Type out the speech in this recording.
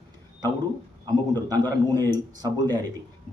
తవుడు అమ్ముకుంటారు. దాని ద్వారా నూనె, సబ్బులు తయారవుతాయి.